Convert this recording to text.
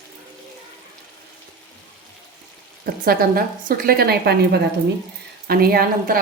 कच्चा कांदा सुटले का नाही पाणी बघा तुम्ही. आणि यानंतर.